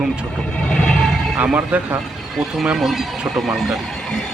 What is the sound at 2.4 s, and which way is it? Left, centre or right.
Speech, centre.